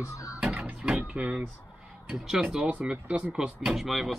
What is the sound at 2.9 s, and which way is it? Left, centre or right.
Speech, right.